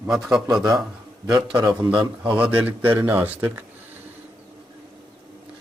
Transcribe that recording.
Matkapla da dört tarafından hava deliklerini açtık.